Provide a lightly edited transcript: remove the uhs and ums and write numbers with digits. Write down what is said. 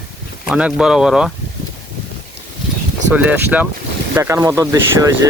অনেক বড় বড়। চলে আসলাম, দেখার মতো দৃশ্য হয়েছে।